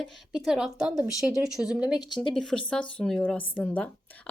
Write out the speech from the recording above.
Bir taraftan da bir şeyleri çözümlemek için de bir fırsat sunuyor aslında.